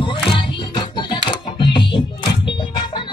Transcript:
ఓయారి ముద్దుల గుమ్మడి. మట్టి వాసన.